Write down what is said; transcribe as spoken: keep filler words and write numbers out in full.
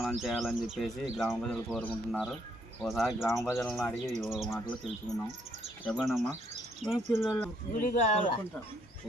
చేయాలని చెప్పేసి గ్రామ ప్రజలు కోరుకుంటున్నారు. ఒకసారి గ్రామ ప్రజలను అడిగి ఒక మాటలో తెలుసుకుందాం. చెప్పండి అమ్మా. మేము పిల్లలు గుడి కావాలా.